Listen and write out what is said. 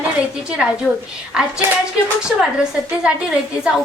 रयतेचे राजे होत. आजचे राजकीय पक्ष मात्र सत्तेसाठी रयतेचा.